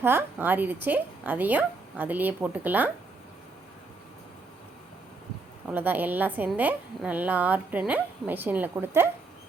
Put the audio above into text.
ஆறிடுச்சு, அதையும் அதுலேயே போட்டுக்கலாம். அவ்வளோதான், எல்லாம் சேர்ந்து நல்லா ஆறுட்டுன்னு மிஷினில் கொடுத்து.